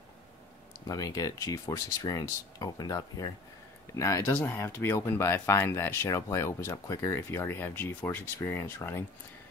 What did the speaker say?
Let me get GeForce Experience opened up here. Now, it doesn't have to be open, but I find that Shadowplay opens up quicker if you already have GeForce Experience running.